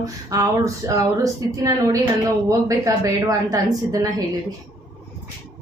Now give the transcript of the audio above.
ಅವ್ರ ಸ್ಥಿತಿನ ನೋಡಿ ನಾನು ಹೋಗ್ಬೇಕಾ ಬೇಡವಾ ಅಂತ ಅನ್ಸಿದ್ದನ್ನು ಹೇಳಿರಿ.